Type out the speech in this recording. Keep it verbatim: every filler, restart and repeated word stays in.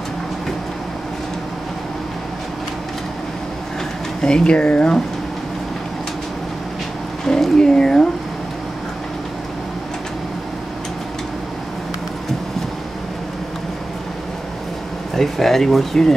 Hey, girl. Hey, girl. Hey, fatty, what you doing?